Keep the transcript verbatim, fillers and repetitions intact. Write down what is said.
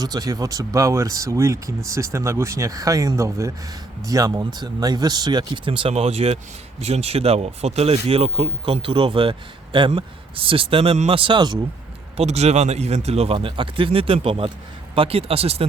Rzuca się w oczy Bowers Wilkins, system nagłośnienia high-endowy, Diamond, najwyższy, jaki w tym samochodzie wziąć się dało. Fotele wielokonturowe M z systemem masażu, podgrzewane i wentylowane, aktywny tempomat, pakiet asystentów.